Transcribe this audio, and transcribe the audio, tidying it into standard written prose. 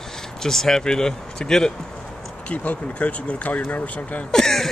Just happy to get it. Keep hoping the coach is going to call your number sometime.